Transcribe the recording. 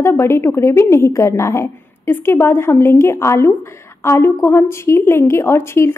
बड़े टुकड़े भी नहीं करना है। इसके बाद हम लेंगे आलू। आलू को हम छील लेंगे और छील।